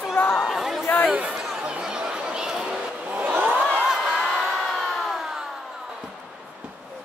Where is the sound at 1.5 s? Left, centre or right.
Right.